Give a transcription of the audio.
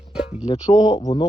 Для чого воно?